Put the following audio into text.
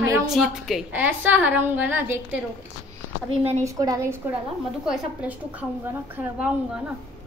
मैं जीत गई। ऐसा हराऊंगा ना, देखते रहो। अभी मैंने इसको डाला, इसको डाला, मधु को ऐसा +2 खाऊंगा ना, खरवाऊंगा ना।